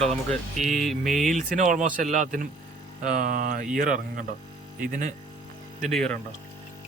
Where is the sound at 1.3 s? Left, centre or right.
Right.